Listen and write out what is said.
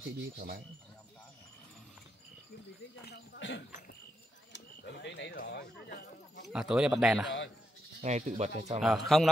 Chị đi thoải mái. À, tối là bật đèn à? Ngay tự bật hay sao? À, không.